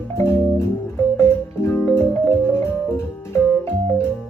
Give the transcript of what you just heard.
(no speech)